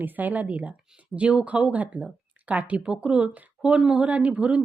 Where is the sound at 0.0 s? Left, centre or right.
Right.